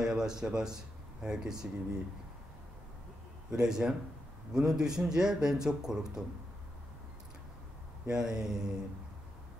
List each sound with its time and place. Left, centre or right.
0.0 s speech: centre
3.5 s speech: centre
8.1 s speech: centre